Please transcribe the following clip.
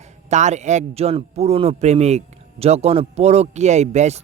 তার একজন পুরনো প্রেমিক যখন পরকীয়ায় ব্যস্ত।